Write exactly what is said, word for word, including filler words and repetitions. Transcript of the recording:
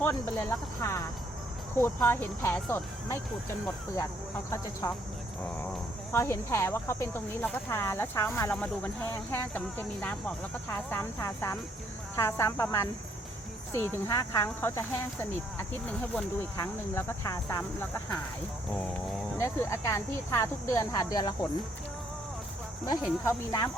พ่นไปเลยแล้วก็ทา ขูดพอเห็นแผลสด ไม่ขูดจนหมดเปลือกเพราะเขาจะช็อก อ๋อ พอเห็นแผลว่าเขาเป็นตรงนี้เราก็ทาแล้วเช้ามาเรามาดูมันแห้งแห้งแต่มันจะมีน้ำออกแล้วก็ทาซ้ำทาซ้ำทาซ้ำประมาณสี่ถึงห้าครั้งเขาจะแห้งสนิทอาทิตย์หนึ่งให้วนดูอีกครั้งหนึ่งแล้วก็ทาซ้ำแล้วก็หาย อ๋อ นี่คืออาการที่ทาทุกเดือนค่ะเดือนละหน เมื่อเห็นเขามีน้ำ